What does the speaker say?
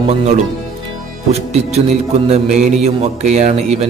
രോമങ്ങളും പുഷ്ടിച്ചു നിൽക്കുന്ന മേനിയും ഒക്കെയാണ് ഇവൻ.